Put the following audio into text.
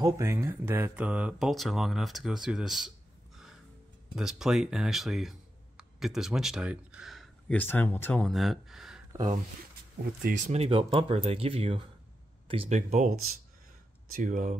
Hoping that the bolts are long enough to go through this plate and actually get this winch tight. I guess time will tell on that. With the Smittybilt bumper, they give you these big bolts to